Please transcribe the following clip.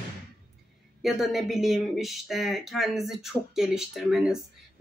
Ya da ne bileyim işte kendinizi çok geliştirmeniz.